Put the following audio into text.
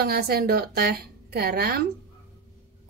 Setengah sendok teh garam.